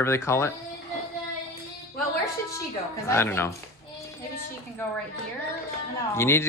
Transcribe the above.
They call it. Well, where should she go? 'Cause I don't know. Maybe she can go right here. No. You need to.